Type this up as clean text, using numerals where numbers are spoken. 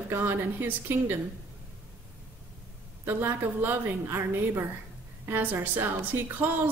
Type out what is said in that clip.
God and his kingdom, the lack of loving our neighbor as ourselves. He calls